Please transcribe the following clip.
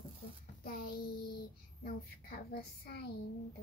Daí não ficava saindo.